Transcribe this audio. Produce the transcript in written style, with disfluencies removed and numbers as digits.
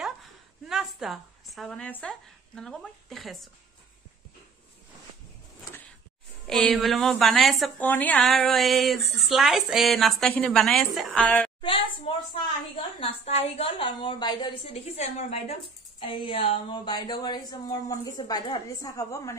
নাস্তা চাহ বনাই আছে, আপোনালোকক মই দেখাই আছো। এই বোলে মই বনাই আছে কণী আৰু এই শ্লাইচ, এই নাস্তাখিনি বনাই আছে। আৰু ফ্ৰেণ্ডছ, মোৰ চাহ আহি গ'ল, নাস্তা আহি গ'ল আৰু মোৰ বাইদেউ দিছে, দেখিছে মোৰ বাইদেউ, এই মোৰ বাইদেউ ঘৰ আহিছে। মোৰ মন গৈছে বাইদেউৰ হাতেদি চাহ খাব মানে।